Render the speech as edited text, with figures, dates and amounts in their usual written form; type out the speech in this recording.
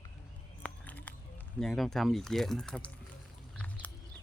ยังต้องทำอีกเยอะนะครับ